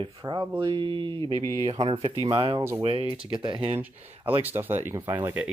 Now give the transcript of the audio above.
Probably maybe 150 miles away to get that hinge. I like stuff that you can find like at